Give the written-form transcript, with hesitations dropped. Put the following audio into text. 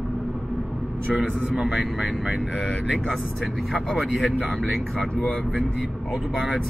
Entschuldigung, das ist immer mein Lenkassistent. Ich habe aber die Hände am Lenkrad. Nur wenn die Autobahn halt